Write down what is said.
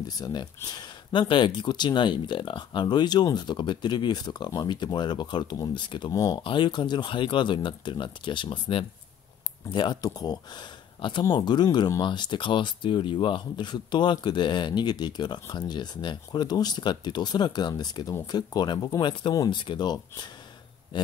ですよね。なんかやぎこちないみたいな、ロイ・ジョーンズとかベテルビーフとか、まあ見てもらえればわかると思うんですけども、ああいう感じのハイガードになってるなって気がしますね。で、あとこう、頭をぐるんぐるん回してかわすというよりは、本当にフットワークで逃げていくような感じですね。これどうしてかっていうと、おそらくなんですけども、結構ね、僕もやってて思うんですけど、